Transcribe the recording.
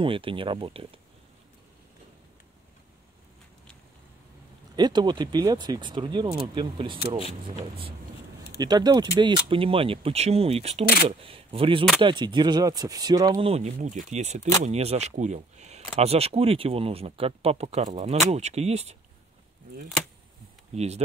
Это не работает? Это вот эпиляция экструдированного пенополистирола называется. И тогда у тебя есть понимание, почему экструдер в результате держаться все равно не будет, если ты его не зашкурил. А зашкурить его нужно, как папа Карло. А ножовочка есть? Есть. Есть, да?